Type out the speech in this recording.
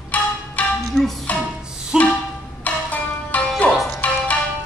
よし。